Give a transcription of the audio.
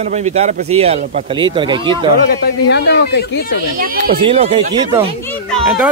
Nos va a invitar, pues sí, a los pastelitos, al quequito. Yo lo que estoy diciendo es los quequitos, Pues sí, los quequitos. Entonces,